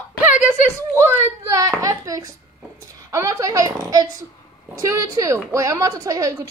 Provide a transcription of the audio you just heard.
Pegasus won that epic. I'm gonna tell you how it's 2-2. Wait, I'm about to tell you how you could.